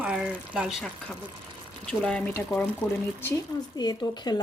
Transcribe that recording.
আর লাল শাক খাবো। তো চুলায় আমি এটা গরম করে নিচ্ছি। মাছ দিয়ে তো খেলাম।